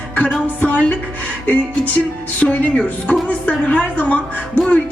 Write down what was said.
Karamsarlık için söylemiyoruz. Komünistler her zaman bu ülke